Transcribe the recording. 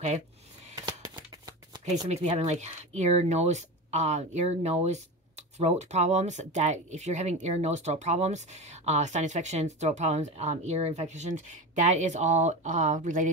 Okay. Okay, so make me having like ear, nose, throat problems. That if you're having ear, nose, throat problems, sinus infections, throat problems, ear infections, that is all related.